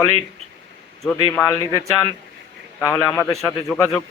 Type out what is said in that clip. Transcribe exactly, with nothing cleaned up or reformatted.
Solid. যদি মাল নিতে চান তাহলে আমাদের সাথে যোগাযোগ।